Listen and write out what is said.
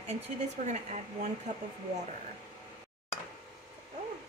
And to this, we're going to add 1 cup of water.